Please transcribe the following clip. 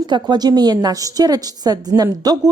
Kładziemy je na ściereczce dnem do góry.